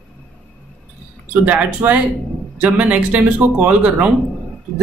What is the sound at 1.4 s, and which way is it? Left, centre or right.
Speech, right.